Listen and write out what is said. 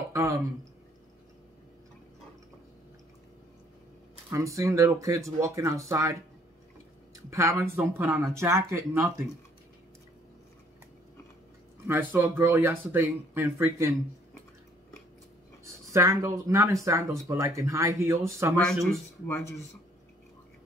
I'm seeing little kids walking outside. Parents don't put on a jacket, nothing. I saw a girl yesterday in freaking sandals, not in sandals, but like in high heels, summer shoes. Wedges.